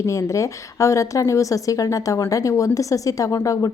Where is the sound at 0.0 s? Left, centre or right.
Left.